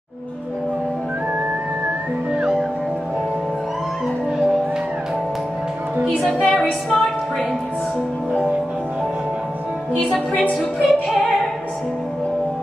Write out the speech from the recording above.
He's a very smart prince. He's a prince who prepares.